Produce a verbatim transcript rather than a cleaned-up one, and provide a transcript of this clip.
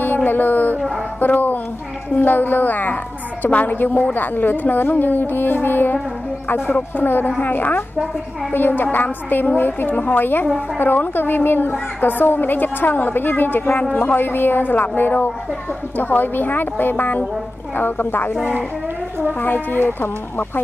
នៅលើរោងនៅលើអាចំបើងដែលយើងមូដាក់នៅលើធ្នើនោះយើងរាយវាឲ្យគ្រប់ធ្នើនឹងហើយអស់គឺយើងចាប់ដើម steam វាគឺចំហុយណារោងគឺវាមានកស៊ូមានអីចិត្តឆឹងដល់ពេលវាជាក្រានចំហុយវាស្លាប់មេរោគចំហុយវាហើយដល់ពេលបានកម្ដៅនឹងប្រហែលជាត្រឹមម្ភៃ។